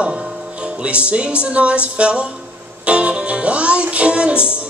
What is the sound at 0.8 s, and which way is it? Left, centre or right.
Music, right.